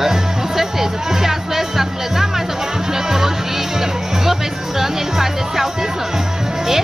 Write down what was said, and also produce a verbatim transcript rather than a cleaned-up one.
Com certeza, porque às vezes as mulheres, ah, mas eu vou para o ginecologista uma vez por ano e ele faz esse autoexame.